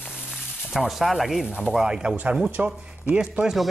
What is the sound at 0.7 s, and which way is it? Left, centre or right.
Speech, centre.